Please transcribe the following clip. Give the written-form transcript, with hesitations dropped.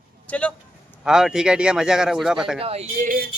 चलो. हा, ठीक आहे, ठीक आहे. मजा करा, उडवा पतंग.